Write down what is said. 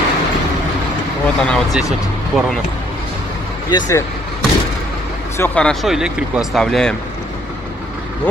Вот она вот здесь вот порвана. Если все хорошо, электрику оставляем.